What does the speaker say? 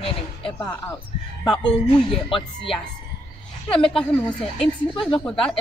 Yɛ den ɛbaa out, but ɔnwu yɛ, ɔte ase. Ɛna mɛka sɛ me ho sɛ nti nipa sɛ bɛkɔ that.